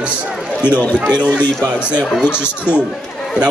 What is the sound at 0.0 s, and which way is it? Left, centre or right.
Run, right.